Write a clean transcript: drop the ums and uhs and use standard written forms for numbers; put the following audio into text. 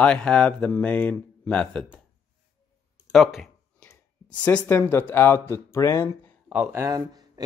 I have the main method. Okay, system.out.println.